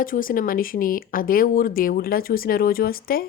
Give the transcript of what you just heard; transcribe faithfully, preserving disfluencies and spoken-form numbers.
చూసిన మనిషిని అదే ఊరు దేవుళ్ళ చూసిన రోజు వస్తే?